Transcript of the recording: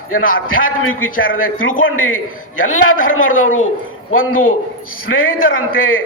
ಏನೋ ಆಧ್ಯಾತ್ಮಿಕ ವಿಚಾರದಾಗ ತಿಳ್ಕೊಂಡು ಎಲ್ಲ ಧರ್ಮದವರು ಒಂದು ಸ್ನೇಹಿತರಂತೆ.